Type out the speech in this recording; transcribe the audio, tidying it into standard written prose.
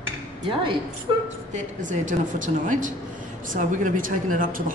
Yay! That is our dinner for tonight. So we're going to be taking it up to the